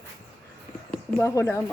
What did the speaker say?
Kumuha ko na.